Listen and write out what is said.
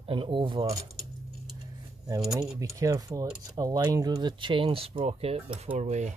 And over. Now we need to be careful it's aligned with the chain sprocket before we